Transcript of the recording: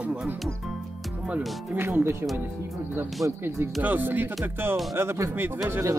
Shumë malë. Kemi në ndeshje më sipër, do ta bëjmë këtë zigzag. Këto slitat e këto edhe për fëmijë të vegjël.